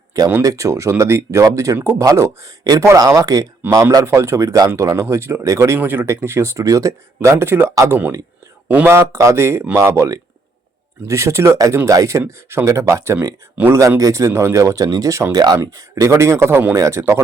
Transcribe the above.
কেমন দেখছো? সন্ধ্যাদি জবাব দিচ্ছেন, খুব ভালো। এরপর আমাকে মামলার ফল ছবির গান তোলানো হয়েছিল। রেকর্ডিং হয়েছিল টেকনিশিয়ান স্টুডিওতে। গানটা ছিল আগমনী, উমা কাঁদে মা বলে। দৃশ্য ছিল একজন গাইছেন, সঙ্গে একটা বাচ্চা মেয়ে। মূল গান গেয়েছিলেন ধনঞ্জয় বচ্চন নিজে, সঙ্গে আমি। রেকর্ডিংয়ের কথাও মনে আছে। তখন।